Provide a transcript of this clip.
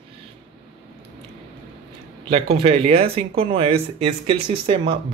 La confiabilidad de 5 nueves es que el sistema